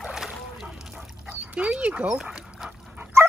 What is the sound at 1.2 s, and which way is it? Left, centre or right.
Dog, right.